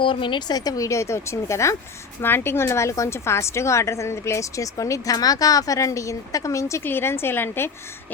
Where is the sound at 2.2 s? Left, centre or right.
Left.